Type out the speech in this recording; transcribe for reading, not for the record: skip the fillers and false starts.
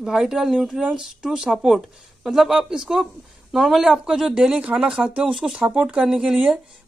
Vital nutrients to support, मतलब आप इसको नॉर्मली आपका जो डेली खाना खाते हो उसको सपोर्ट करने के लिए।